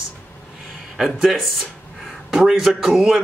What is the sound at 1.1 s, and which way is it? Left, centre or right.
A man's voice, centre.